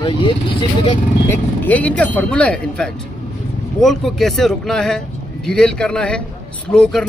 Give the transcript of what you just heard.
ये बीजेपी का एक, ये इनका फार्मूला है। इनफैक्ट पोल को कैसे रोकना है, डिरेल करना है, स्लो करना।